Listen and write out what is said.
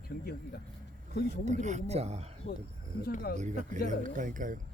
경기하기가 거기 좁은 데로 뭐 머리가 군사가 딱 그잖아요. 배려없다니까요.